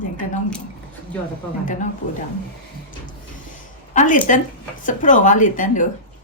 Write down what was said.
ยังกับน้อง สุดยอดอะป้า ยังกับน้องปูดำ En liten, så prova liten du.